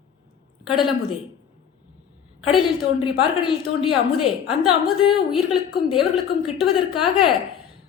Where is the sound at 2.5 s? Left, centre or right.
Centre.